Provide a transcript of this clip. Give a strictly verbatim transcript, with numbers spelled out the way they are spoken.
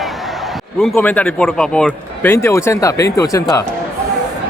Un comentario, por favor. veinte ochenta, veinte ochenta.